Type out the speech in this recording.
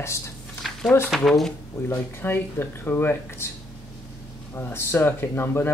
First of all, we locate the correct circuit number. Now